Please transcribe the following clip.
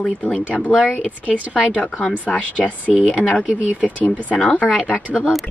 Leave the link down below. It's casetify.com/jessc, and that'll give you 15% off. All right, back to the vlog.